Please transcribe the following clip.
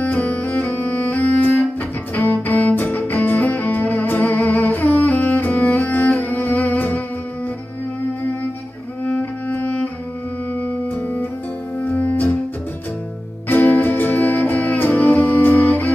(no speech)